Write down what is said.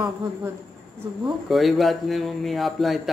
बहुत बहुत सुब्बू। कोई बात नहीं मम्मी, आप लोग इतना।